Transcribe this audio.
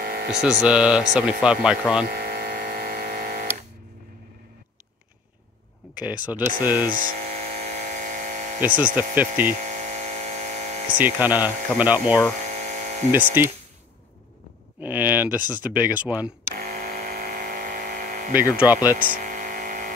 This is a 75 micron. Okay, so this is the 50. You can see it kind of coming out more misty. And this is the biggest one. Bigger droplets.